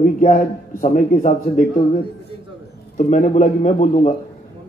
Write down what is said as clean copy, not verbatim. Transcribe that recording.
अभी क्या है, समय के हिसाब से देखते हुए तो मैंने बोला कि मैं बोल दूंगा।